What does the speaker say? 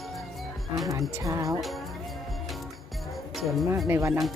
อาหารเช้า ส่วนมากในวันอัง